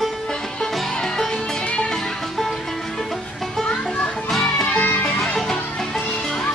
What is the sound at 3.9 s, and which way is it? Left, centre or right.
Children playing, centre.